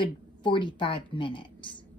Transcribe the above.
Good 45 minutes.